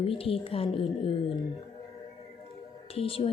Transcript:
วิธีการอื่นๆ ที่ช่วย